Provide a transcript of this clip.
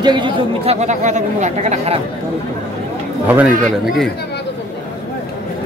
কিছু মিথ্যা কথা কথা কোনো টাকাটা খারাপ হবে নাকি তাহলে নাকি?